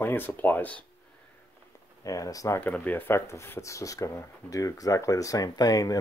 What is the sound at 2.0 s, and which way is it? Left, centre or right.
Speech, left.